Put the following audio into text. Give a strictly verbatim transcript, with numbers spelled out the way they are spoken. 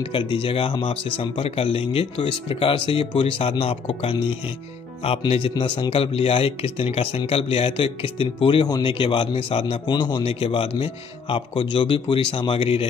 कर दीजिएगा, हम आपसे संपर्क कर लेंगे। तो इस प्रकार से ये पूरी साधना आपको करनी है। आपने जितना संकल्प लिया है, इक्कीस दिन का संकल्प लिया है, तो इक्कीस दिन पूरे होने के बाद में, साधना पूर्ण होने के बाद में आपको जो भी पूरी सामग्री रहे।